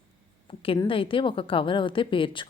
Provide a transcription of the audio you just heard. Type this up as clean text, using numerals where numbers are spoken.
కింద అయితే ఒక కవర్ అయితే పేర్చుకు.